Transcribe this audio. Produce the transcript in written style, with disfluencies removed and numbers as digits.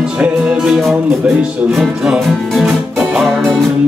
Heavy on the bass and the drum, the harmony.